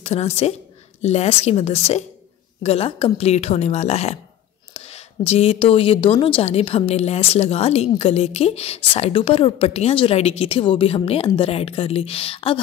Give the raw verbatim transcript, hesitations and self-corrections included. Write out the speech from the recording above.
तरह से लेस की मदद से गला कंप्लीट होने वाला है जी। तो ये दोनों जानिब हमने लेस लगा ली गले के साइडों पर, और पट्टियाँ जो रेडी की थी वो भी हमने अंदर ऐड कर ली। अब।